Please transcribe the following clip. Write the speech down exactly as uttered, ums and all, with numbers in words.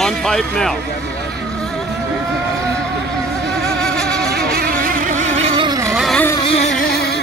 On pipe now.